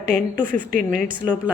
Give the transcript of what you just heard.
10 to 15 minutes లోపల.